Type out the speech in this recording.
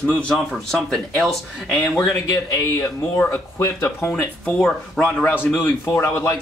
Moves on from something else, and we're going to get a more equipped opponent for Ronda Rousey moving forward. I would like